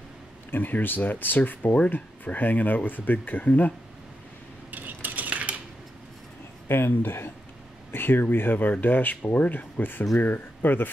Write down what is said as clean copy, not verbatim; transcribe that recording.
And here's that surfboard for hanging out with the big kahuna. And here we have our dashboard with the rear, or the